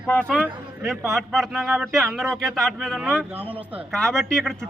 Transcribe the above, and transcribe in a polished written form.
కోసం మేము పాటు పడుతున్నాం కాబట్టి అందరూ ఒకే తాటి మీద ఉన్నాం. కాబట్టి ఇక్కడ.